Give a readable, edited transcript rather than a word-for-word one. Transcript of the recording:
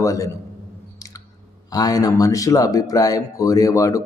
ఆయన మనుషుల అభిప్రాయం కోరేవాడు.